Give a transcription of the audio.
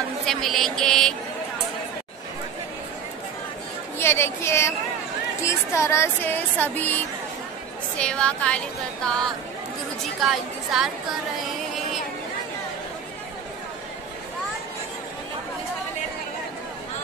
उनसे मिलेंगे। ये देखिए किस तरह से सभी सेवा कार्यकर्ता गुरुजी का इंतजार कर रहे हैं।